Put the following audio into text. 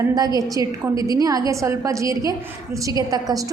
ಚೆಂದಾಗಿ ಹೆಚ್ಚಿ ಇಟ್ಕೊಂಡಿದ್ದೀನಿ. ಹಾಗೆ ಸ್ವಲ್ಪ ಜೀರಿಗೆ ರುಚಿಗೆ ತಕ್ಕಷ್ಟು.